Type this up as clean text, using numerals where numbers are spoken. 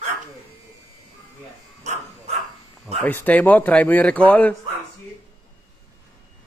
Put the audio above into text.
Okay, stay mo. Try mo yung recall. Stay sit.